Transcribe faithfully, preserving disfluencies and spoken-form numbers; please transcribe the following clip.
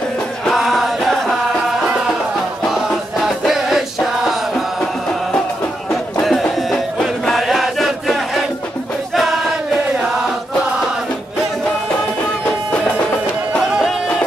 عادها.